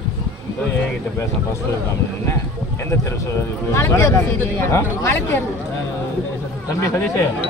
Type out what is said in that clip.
இப்போ ஏகிட்ட பேச ஃபஸ்ட்டு அப்படின்னு எந்த தெரு? தம்பி சதீஷ்.